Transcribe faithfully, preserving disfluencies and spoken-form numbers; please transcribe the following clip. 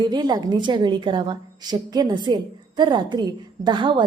दिवे लागण्याच्या वेळी करावा. शक्य नसेल तर रात्री दहा.